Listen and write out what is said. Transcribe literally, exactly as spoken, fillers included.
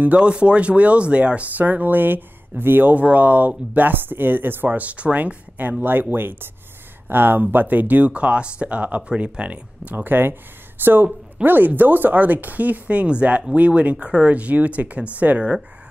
Can go with forged wheels. They are certainly the overall best as far as strength and lightweight, um, but they do cost a, a pretty penny, okay? So really, those are the key things that we would encourage you to consider.